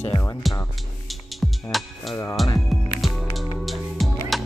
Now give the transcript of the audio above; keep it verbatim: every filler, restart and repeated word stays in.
Xèo bánh khọt ha, có rõ nè.